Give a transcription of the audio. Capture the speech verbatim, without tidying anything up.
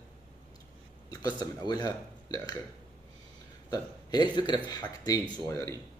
القصة من أولها لاخرها. طيب، هي الفكرة في حاجتين صغيرين.